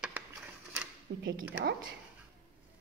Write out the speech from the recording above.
We take it out.